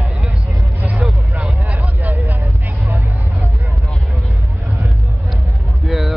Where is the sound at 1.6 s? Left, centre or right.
Right.